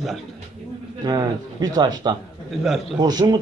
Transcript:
Evet, bir taştan. Bir taştan. Kurşun mu?